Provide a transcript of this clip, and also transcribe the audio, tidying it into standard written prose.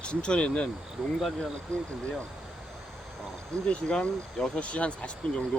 진천에 있는 농다리라는 포인트인데요. 현재 시간 6시 한 40분 정도.